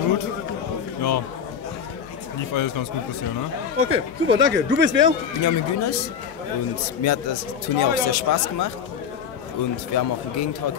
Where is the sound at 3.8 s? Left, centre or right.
Right.